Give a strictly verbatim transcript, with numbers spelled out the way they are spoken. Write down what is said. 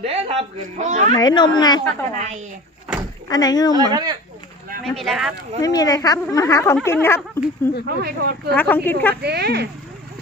ไหนนมไง อันไหนนมเหรอ ไม่มีแล้วครับ ไม่มีเลยครับ มาหาของกินครับ หาของกินครับ